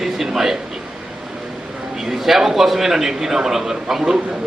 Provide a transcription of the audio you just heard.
Cinema acting. ఇది సేవ కోసమే నన్ను ఎన్టీ రామారావు గారు, తమ్ముడు.